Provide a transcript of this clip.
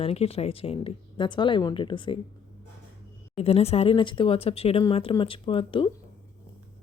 దానికి ట్రై చేయండి. That's all I wanted to say. ఏదైనా శారీ నచ్చితే వాట్సాప్ చేయడం మాత్రం మర్చిపోవద్దు.